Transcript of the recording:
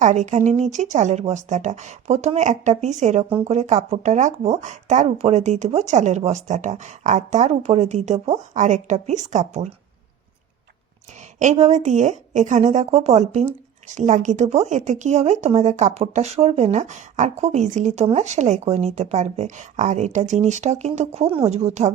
আর এখানে নিচ্ছি চালের বস্তাটা। প্রথমে একটা পিস এরকম করে কাপড়টা রাখবো, তার উপরে দিয়ে দেবো চালের বস্তাটা, আর তার উপরে দিয়ে দেবো আর একটা পিস কাপড়। এইভাবে দিয়ে এখানে দেখো বলপিন লাগিয়ে দেবো। এতে কী হবে, তোমাদের কাপড়টা সরবে না আর খুব ইজিলি তোমরা সেলাই করে নিতে পারবে। আর এটা জিনিসটাও কিন্তু খুব মজবুত হবে।